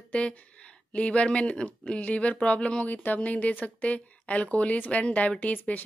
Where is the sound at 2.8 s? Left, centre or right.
Left.